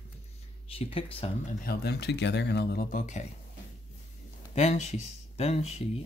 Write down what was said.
She picked some and held them together in a little bouquet. Then she